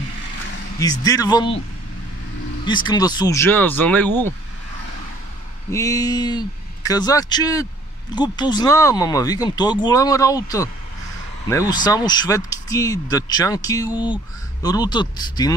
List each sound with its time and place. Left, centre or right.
0.7 s speech: centre
2.6 s speech: centre
5.7 s speech: centre
11.7 s speech: centre